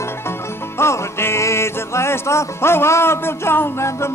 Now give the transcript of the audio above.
All the days at last of oh, Wild Bill Jones and the